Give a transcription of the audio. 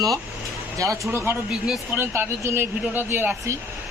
যারা ছোটোখাটো বিজনেস করেন তাদের জন্য এই ভিডিওটা দিয়ে রাখছি।